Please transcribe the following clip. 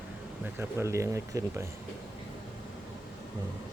นะครับ ก็เลี้ยงให้ขึ้นไป